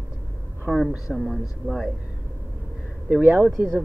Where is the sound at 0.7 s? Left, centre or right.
Centre.